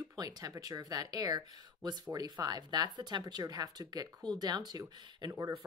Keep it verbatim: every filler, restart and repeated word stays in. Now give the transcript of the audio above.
Point temperature of that air was forty-five. That's the temperature it would have to get cooled down to in order for